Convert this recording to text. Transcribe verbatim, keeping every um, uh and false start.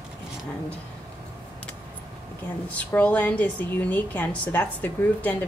And again, scroll end is the unique end, so that's the grooved end of